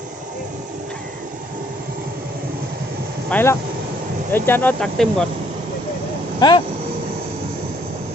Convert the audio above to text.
ไปแล้ว เดี๋ยวอาจารย์เอาตักเต็มก่อน ฮะ